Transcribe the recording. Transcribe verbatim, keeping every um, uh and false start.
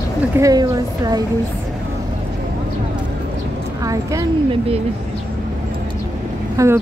Okay, it was like this. I can maybe I will.